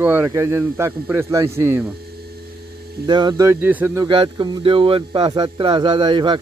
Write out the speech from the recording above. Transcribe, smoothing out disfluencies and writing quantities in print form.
Agora, que ainda não tá com preço lá em cima. Deu uma doidice no gado como deu o ano passado atrasado aí, vai.